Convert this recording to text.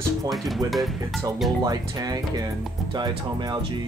Disappointed with it. It's a low light tank, and diatom algae